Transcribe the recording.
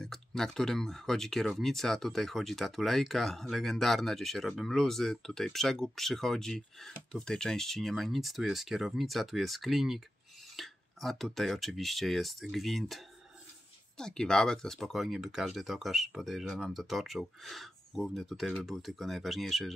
Na którym chodzi kierownica, tutaj chodzi ta tulejka legendarna, gdzie się robią luzy, tutaj przegub przychodzi, tu w tej części nie ma nic, tu jest kierownica, tu jest klinik, a tutaj oczywiście jest gwint. Taki wałek to spokojnie by każdy tokarz, podejrzewam, dotoczył. Główny tutaj by był tylko najważniejszy,